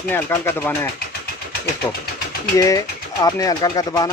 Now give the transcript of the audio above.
आपने हल्का हल्का दबाना है इसको, ये आपने हल्का हल्का दबाना।